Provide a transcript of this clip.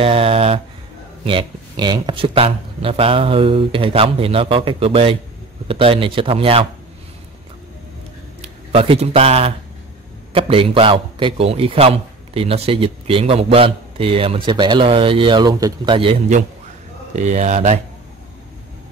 Nghẹt nghẽn áp suất tăng, nó phá hư cái hệ thống thì nó có cái cửa B và cửa T này sẽ thông nhau. Và khi chúng ta cấp điện vào cái cuộn Y0 thì nó sẽ dịch chuyển qua một bên, thì mình sẽ vẽ luôn cho chúng ta dễ hình dung. Thì đây.